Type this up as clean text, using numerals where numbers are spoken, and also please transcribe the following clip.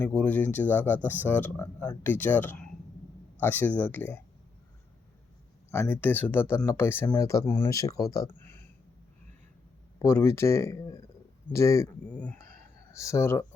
गुरुजींची जागा आता सर, टीचर अशी झाली आहे आणि ते सुद्धा त्यांना पैसे मिळतात म्हणून शिकवतात. पूर्वीचे जे सर.